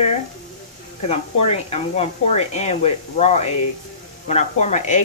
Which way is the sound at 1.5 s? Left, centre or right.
Left.